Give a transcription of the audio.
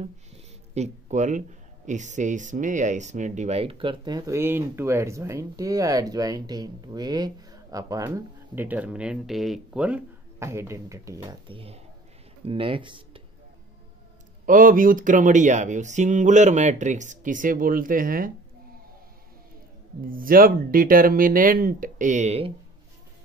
Equal इससे इसमें या इसमें डिवाइड करते हैं तो ए into adjoint A या adjoint A into A upon determinant A equal identity आती है। नेक्स्ट, अव्युत्क्रमणीय आव्यूह सिंगुलर मैट्रिक्स किसे बोलते हैं? जब डिटर्मिनेंट ए।